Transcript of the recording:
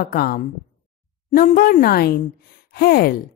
काम। Number 9, hell.